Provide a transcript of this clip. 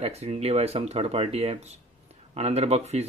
Accidentally by some third-party apps. Another bug fix.